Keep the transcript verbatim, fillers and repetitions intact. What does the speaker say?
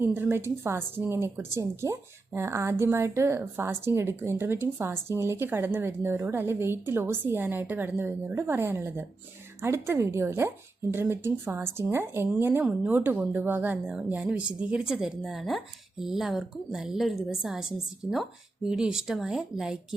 Intermittent ഫാസ്റ്റിങ്ങിനെ കുറിച്ച് എനിക്ക് ആദ്യമായിട്ട് ഫാസ്റ്റിംഗ് എടുക്കും, ഇന്റർമിറ്റന്റ് ഫാസ്റ്റിങ്ങിലേക്ക് കടന്നു വരുന്നവരോട് അല്ലെങ്കിൽ വെയിറ്റ് ലോസ് ചെയ്യാനായിട്ട് കടന്നു വരുന്നവരോട് പറയാനുള്ളത്. അടുത്ത വീഡിയോയിൽ ഇന്റർമിറ്റന്റ് ഫാസ്റ്റിങ് എങ്ങനെ മുന്നോട്ട് കൊണ്ടുപോകാം എന്ന് ഞാൻ വിശദീകരിച്ച് തരുന്നതാണ്. എല്ലാവർക്കും നല്ലൊരു ദിവസം ആശംസിക്കുന്നു. വീഡിയോ ഇഷ്ടമായ ലൈക്ക്.